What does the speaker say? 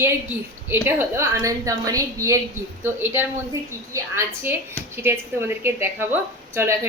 বিয়ের গিফট, এটা হলো অনন্ত আম্বানির বিয়ের গিফট। তো এটার মধ্যে কি কি আছে সেটা আজকে তোমাদেরকে দেখাবো। চলো এখন।